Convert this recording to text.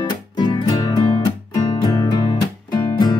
(no speech)